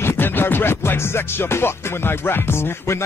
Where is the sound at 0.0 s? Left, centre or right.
Left.